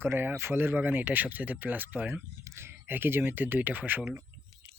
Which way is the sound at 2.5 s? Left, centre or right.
Right.